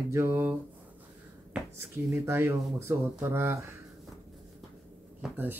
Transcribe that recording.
Medyo skinny tayo magsuot para kita.